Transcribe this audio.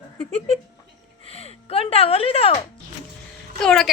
কোনটা বলবি তো? তো ওরা।